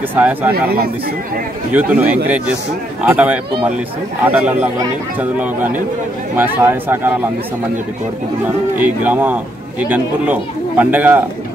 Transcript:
సహాయ సహకారాలు అందిస్తూ యూత్ను ఎంకరేజ్ చేస్తూ ఆట వైపు మళ్ళిస్తూ ఆటలలో కానీ చదువులో కానీ మా సహాయ సహకారాలు అందిస్తామని చెప్పి కోరుకుంటున్నాను. ఈ ఘన్పూర్లో పండగ.